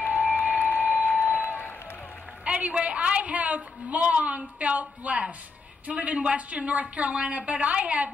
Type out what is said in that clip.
Anyway, I have long felt blessed to live in Western North Carolina, but I have